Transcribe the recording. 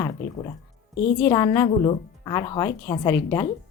নারকেল কোড়া। এই যে রান্নাগুলো, আর হয় খেসারির ডাল।